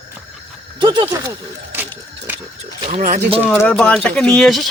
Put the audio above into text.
চো চো চো চো, চো, চো, চো, চো, আমরা আছি। বাড়ার বালটাকে নিয়ে এসে।